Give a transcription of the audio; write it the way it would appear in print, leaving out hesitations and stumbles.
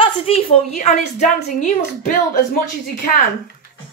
That's a default, and it's dancing. You must build as much as you can.